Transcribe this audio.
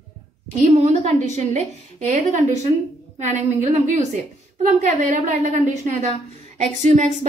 ഈ മൂന്ന് കണ്ടീഷനിൽ ഏത് കണ്ടീഷൻ വേണമെങ്കിലും നമുക്ക് യൂസ് ചെയ്യാം. അപ്പൊ നമുക്ക് അവൈലബിൾ ആയിട്ടുള്ള കണ്ടീഷൻ ഏതാ? XU max.